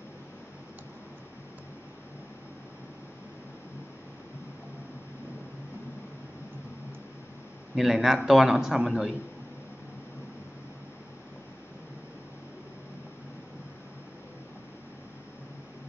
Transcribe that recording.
មានលក្ខណៈតនអត់សាមនុយ?